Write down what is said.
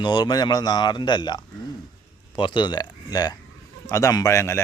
Normal നമ്മളെ നാടിന്റെ അല്ല, പുറത്ത് അല്ലേ? അത് അമ്പഴങ്ങ അല്ലേ?